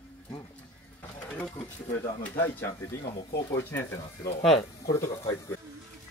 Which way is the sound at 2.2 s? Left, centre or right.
Left.